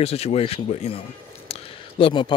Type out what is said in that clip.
Situation, but you know, love my